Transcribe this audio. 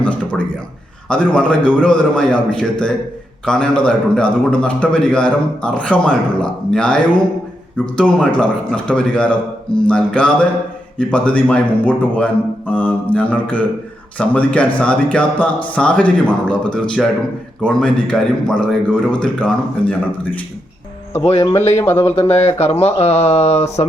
നഷ്ടപ്പെടുകയാണ്. അതൊരു വളരെ ഗൗരവതരമായി ആ വിഷയത്തെ കാണേണ്ടതായിട്ടുണ്ട്. അതുകൊണ്ട് നഷ്ടപരിഹാരം അർഹമായിട്ടുള്ള ന്യായവും യുക്തവുമായിട്ടുള്ള നഷ്ടപരിഹാരം നൽകാതെ ഈ പദ്ധതിയുമായി മുമ്പോട്ട് പോകാൻ ഞങ്ങൾക്ക് സമ്മതിക്കാൻ സാധിക്കാത്ത സാഹചര്യമാണുള്ളത്. അപ്പോൾ തീർച്ചയായിട്ടും ഗവൺമെൻറ് ഇക്കാര്യം വളരെ ഗൗരവത്തിൽ കാണും എന്ന് ഞങ്ങൾ പ്രതീക്ഷിക്കുന്നു. അപ്പോൾ MLAയും അതുപോലെ തന്നെ കർമ്മ.